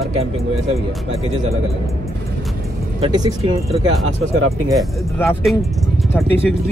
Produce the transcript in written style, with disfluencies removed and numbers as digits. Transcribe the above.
Camping हो, ऐसा भी है। पैकेजेस अलग अलग है। 36 किलोमीटर के आसपास का राफ्टिंग है। राफ्टिंग 36 भी।